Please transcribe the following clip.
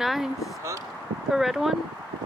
Nice. Huh? The red one.